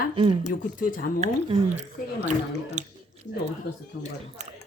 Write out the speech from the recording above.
요구르트, 자몽 세 개만 나오니까. 근데 어디 갔어, 견과류?